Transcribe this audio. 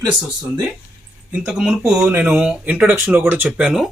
Plus వస్తుంది. ఇంతకు మునుపు నేను ఇంట్రొడక్షన్లో కూడా చెప్పాను.